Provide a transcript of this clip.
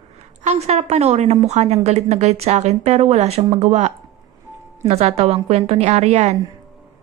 Ang sarap panoorin ng mukha niyang galit na galit sa akin pero wala siyang magawa. Natatawang kwento ni Arian.